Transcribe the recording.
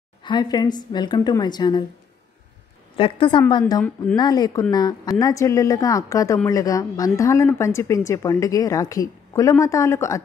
Hi friends, welcome to my channel. రక్త సంబంధం ఉన్నా లేకున్నా అన్నా చెల్లెళ్ళుగా, అక్కా తమ్ముళ్ళుగా బంధాలను పంచి పెంచే పండుగే రాఖీ. కులమతాలకు.